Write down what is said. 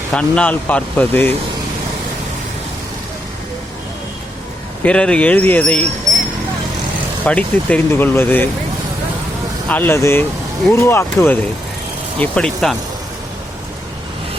கண்ணால் பார்ப்பது, பிறர் எழுதியதை படித்து தெரிந்து கொள்வது அல்லது உருவாக்குவது, இப்படித்தான்.